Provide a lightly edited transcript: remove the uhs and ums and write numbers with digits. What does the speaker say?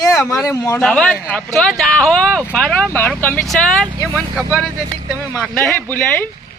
અમારે મોડું હવે ચો જાહો, ઉભા રહો, મારું કમિશન. એ મને ખબર જ હતી કે તમે માગશો. નહીં ભૂલ્યા એમ?